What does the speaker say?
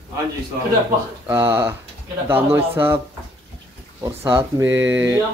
हाँ जी, दानोश साहब और साथ में।